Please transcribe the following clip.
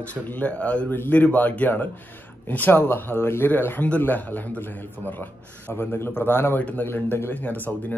അത് വലിയൊരു ഭാഗ്യമാണ് ഇൻഷാ അല്ലാഹ്. അത് വലിയൊരു അൽഹംദുലില്ലാ, അൽഹംദുലില്ലാ ഹെൽപ്പ് മറ. അപ്പോൾ എന്തെങ്കിലും പ്രധാനമായിട്ട് എന്തെങ്കിലും ഉണ്ടെങ്കിൽ ഞാൻ സൗദി.